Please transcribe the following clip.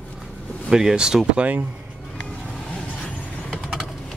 Video is still playing.